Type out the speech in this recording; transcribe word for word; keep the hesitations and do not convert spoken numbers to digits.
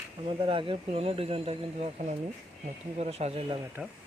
আমাদের আগের পুরোনো ডিজাইনটা কিন্তু এখন আমি নতুন করে সাজাইলাম এটা।